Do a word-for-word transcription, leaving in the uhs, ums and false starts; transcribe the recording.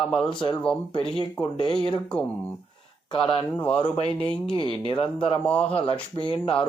செல்வம் பெருகிக் கொண்டே இருக்கும். கடன் வறுமை நீங்கி நிரந்தரமாக லட்சுமியின் அருள்.